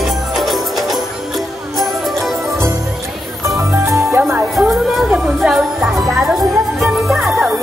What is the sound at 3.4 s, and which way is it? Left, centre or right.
Music, right.